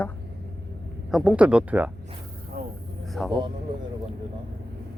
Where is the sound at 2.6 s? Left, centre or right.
Right.